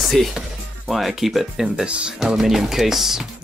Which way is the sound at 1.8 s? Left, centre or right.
Right.